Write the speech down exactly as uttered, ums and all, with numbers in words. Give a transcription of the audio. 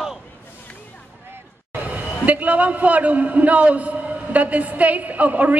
The Global Forum knows that the state of origin.